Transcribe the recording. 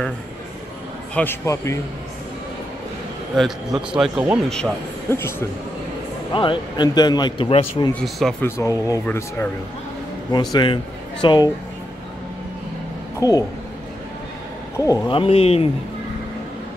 Hush Puppy. It looks like a woman's shop. Interesting. All right. And then like the restrooms and stuff is all over this area. You know what I'm saying? So cool. Cool. I mean,